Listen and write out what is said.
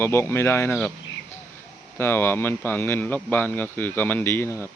ก็บอกไม่ได้นะครับ ถ้าว่ามันพาเงินลบบ้านก็คือก็มันดีนะครับ